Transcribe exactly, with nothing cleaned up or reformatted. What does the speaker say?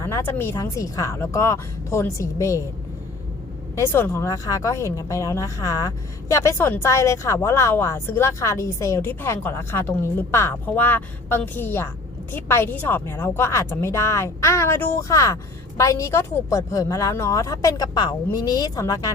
น่าจะมีทั้งสีขาวแล้วก็โทนสีเบจ ในส่วนของราคาก็เห็นกันไปแล้วนะคะ อย่าไปสนใจเลยค่ะว่าเราอ่ะซื้อราคา resale ที่แพงกว่าราคาตรงนี้หรือเปล่า เพราะว่าบางทีอ่ะที่ไปที่ช็อปเนี่ยเราก็อาจจะไม่ได้ อ่ามาดูค่ะ ใบนี้ก็ถูกเปิดเผยมาแล้วเนาะ ถ้าเป็นกระเป๋ามินิสำหรับงาน